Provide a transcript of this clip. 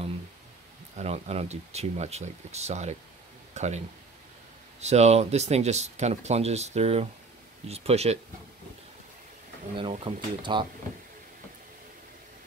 I don't do too much like exotic cutting. So this thing just kind of plunges through. You just push it, and then it will come through the top.